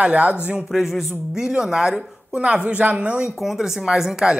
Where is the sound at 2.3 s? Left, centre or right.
Right.